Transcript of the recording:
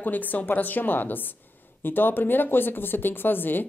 Conexão para as chamadas. Então a primeira coisa que você tem que fazer